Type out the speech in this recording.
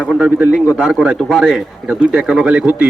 ঘন্টার ভিতরে লিঙ্গ দাঁড় করাইতে পারে, এটা দুইটা কেন খালি ক্ষতি।